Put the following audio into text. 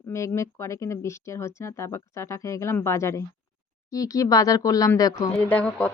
মেঘ মেঘ করে, কিন্তু বৃষ্টি আর হচ্ছে না। তারপর চাটা খেয়ে গেলাম বাজারে। কি কি বাজার করলাম দেখো। এই দেখো।